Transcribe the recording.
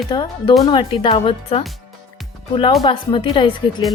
इथं 2 वाटी दावतचा पुलाव बासमती राईस घेतलेला.